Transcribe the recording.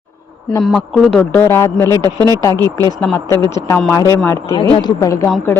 ನಮ್ಮ ಮಕ್ಕಳು ದೊಡ್ಡವರಾದ್ಮೇಲೆ ಡೆಫಿನೆಟ್ ಆಗಿ ಈ ಪ್ಲೇಸ್ನ ಮತ್ತೆ ವಿಸಿಟ್ ನಾವು ಮಾಡೇ ಮಾಡ್ತೀವಿ. ಆದರೂ ಬೆಳಗಾಂ ಕಡೆ.